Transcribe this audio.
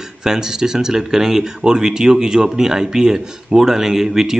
Fence station select करेंगे और VTO की जो अपनी IP है वो डालेंगे। VTO।